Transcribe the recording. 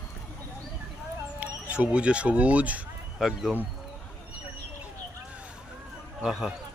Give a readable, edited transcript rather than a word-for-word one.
সবুজে সবুজ একদম। আহা।